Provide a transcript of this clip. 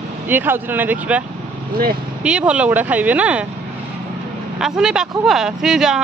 ଇଏ ଖାଉଛି ନା ନାଇଁ ଦେଖିବା। ଇଏ ଭଲ ଗୁଡ଼ା ଖାଇବେ ନା। ଆସୁନି ପାଖକୁ ଆ। ସେ।